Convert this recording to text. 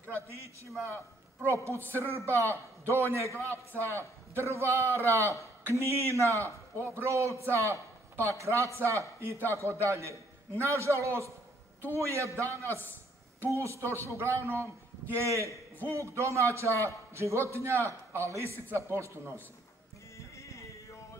Gradićima poput Srba, Donjeg Lapca, Drvara, Knina, Obrovca, Pakraca i tako dalje. Nažalost, tu je danas pustoš uglavnom gdje je vuk domaća životinja, a lisica poštu nosi.